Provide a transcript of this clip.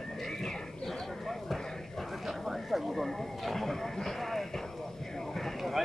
Einfach einsteigen sollen.